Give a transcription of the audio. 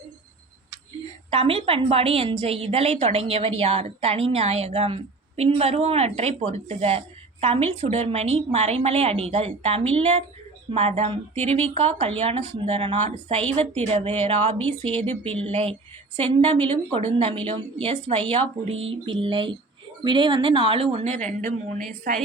தமிழ்ப் பண்பாடு என்ற இதழைத் தொடங்கியவர் யார்? தனிநாயகம். பின்வருவனவற்றைப் பொருத்துக. தமிழ்ச் சுடர்மணி மறைமலை அடிகள். தமிழர் மதம் திருவி. க. கல்யாணசுந்தரனார். சைவத்திரவு ரா. பி. சேதுப்பிள்ளை. செந்தமிழும் கொடுந்தமிழும் எஸ். வையாபுரிப்பிள்ளை. விடை 4, 1, 2, 3. சரி.